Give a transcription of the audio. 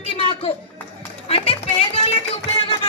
మాకు అంటే పేదోళ్ళకి ఉపయోగం.